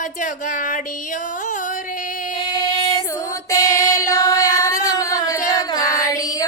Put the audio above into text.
જગાડ્યો રે. સુતેલો આત્મ જગાડ્યો.